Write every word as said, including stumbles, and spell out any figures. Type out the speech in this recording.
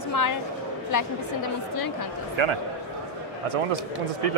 Mal vielleicht ein bisschen demonstrieren könntest. Gerne. Also unser, unser Speed